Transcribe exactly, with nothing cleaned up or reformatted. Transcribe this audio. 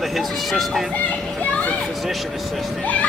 His assistant, physician assistant.